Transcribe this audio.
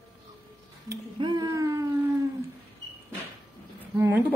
Muito bom.